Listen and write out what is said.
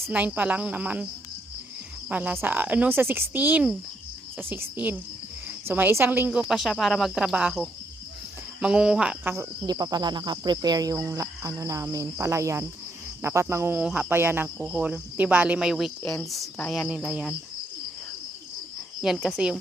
9 pa lang naman. Pala sa ano, sa 16. Sa 16. So may isang linggo pa siya para magtrabaho. Mangunguha, hindi pa pala naka-prepare yung ano namin, palayan. Dapat mangunguha pa yan ng kuhol. Tibali may weekends, kaya nila yan. Yan kasi yung